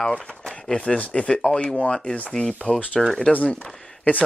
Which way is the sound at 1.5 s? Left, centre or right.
Centre.